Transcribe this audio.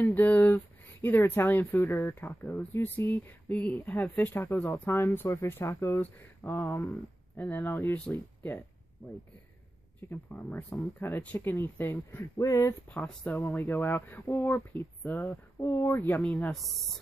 Of either Italian food or tacos. You see, we have fish tacos all the time, swordfish tacos, and then I'll usually get like chicken parm or some kind of chickeny thing with pasta when we go out, or pizza, or yumminess.